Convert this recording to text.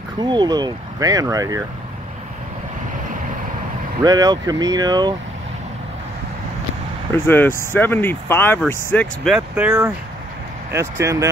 Cool little van right here. Red El Camino. There's a 75 or 6 Vette there. S10 down.